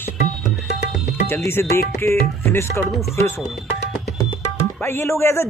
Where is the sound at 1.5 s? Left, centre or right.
Left.